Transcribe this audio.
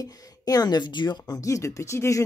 Et un œuf dur en guise de petit déjeuner.